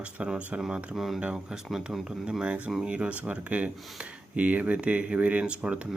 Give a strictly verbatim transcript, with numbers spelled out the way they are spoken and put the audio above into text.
మోస్తరు వర్షాలు మాత్రమే ఉండే అవకాశం అయితే ఉంటుంది. మ్యాక్సిమం ఈ రోజు వరకే ఈ ఏవైతే హెవీ రెయిన్స్ పడుతున్నాయో.